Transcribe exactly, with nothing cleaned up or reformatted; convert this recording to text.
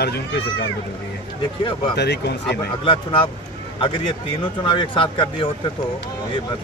चार जून को ही सरकार बदल रही है। देखिए, अब तारीख कौन सी है? अब अगला चुनाव, अगर ये तीनों चुनाव एक साथ कर दिए होते तो ये।